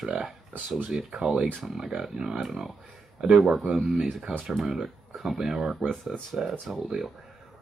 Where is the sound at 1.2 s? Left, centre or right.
Right.